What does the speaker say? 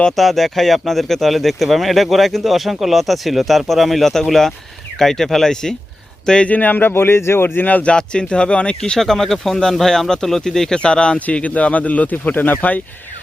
লতা দেখাই আপনাদেরকে, তাহলে দেখতে পাবেন। এটা গোড়ায় কিন্তু অসংখ্য লতা ছিল, তারপর আমি লতাগুলা কাইটে ফেলাইছি। তো এই জন্য আমরা বলি যে অরিজিনাল জাত চিনতে হবে। অনেক কৃষক আমাকে ফোন দেন, ভাই আমরা তো লতি দেখে চারা আনছি কিন্তু আমাদের লতি ফোটে না। ভাই